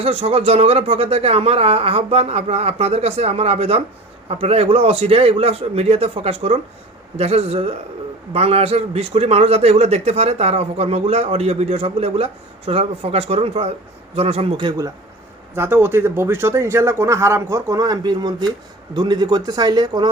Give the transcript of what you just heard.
সকল জনগণের পক্ষ থেকে আমার আহ্বান, আপনাদের কাছে আমার আবেদন, আপনারা এগুলো অচিরে এগুলো মিডিয়াতে ফোকাস করুন। দেশের বাংলাদেশের 20 কোটি মানুষ যাতে এগুলো দেখতে পারে, তার অপকর্মগুলো অডিও ভিডিও সবগুলো এগুলো সোশ্যাল ফোকাস করুন জনসম্মুখে এগুলা, যাতে অতীত ভবিষ্যতে ইনশাল্লাহ কোনো হারামখোর কোনো এমপির মন্ত্রী দুর্নীতি করতে চাইলে কোনো।